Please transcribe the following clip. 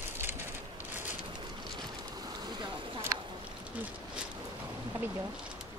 Naka-video.